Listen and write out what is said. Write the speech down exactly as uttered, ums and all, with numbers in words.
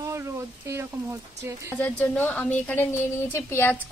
রোদ এইরকম হচ্ছে। ভাজার জন্য আমি এখানে নিয়ে নিয়েছি পেঁয়াজ।